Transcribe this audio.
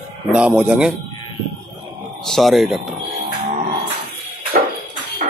नाम हो जाएंगे सारे डॉक्टर।